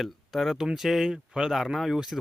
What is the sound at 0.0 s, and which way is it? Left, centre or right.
Speech, centre.